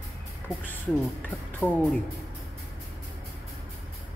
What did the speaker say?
폭스 팩토리.